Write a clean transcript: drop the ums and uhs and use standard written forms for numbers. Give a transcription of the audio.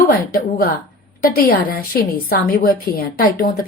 ပိုင်တဦးက တတိယတန်းရှေ့နေစာမေးပွဲဖြေရန်တိုက်တွန်းသ